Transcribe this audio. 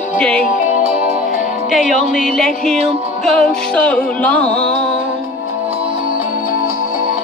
They only let him go so long.